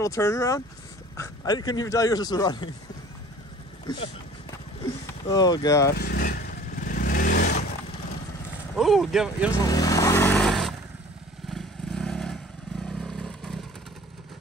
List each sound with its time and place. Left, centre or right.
0.0 s a man's voice: centre
3.8 s vehicle: centre
5.3 s a man's voice: centre
5.9 s speech: left
6.8 s vehicle: left
8.7 s speech: centre
9.7 s vehicle: centre